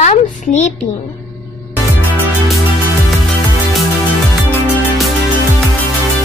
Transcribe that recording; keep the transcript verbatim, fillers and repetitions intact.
Sleeping.